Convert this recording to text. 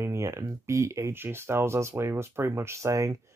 And beat AJ Styles. That's what he was pretty much saying.